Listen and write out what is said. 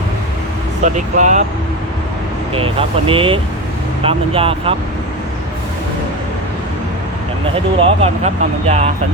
สวัสดีครับ โอเคครับ วันนี้ ตามสัญญาครับ เดี๋ยวให้ดูล้อก่อนครับ ตามสัญญาสัญ